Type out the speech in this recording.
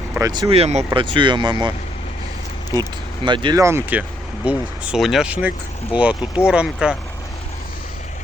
Працюємо, працюємо ми тут на ділянці. Був соняшник, була тут оранка.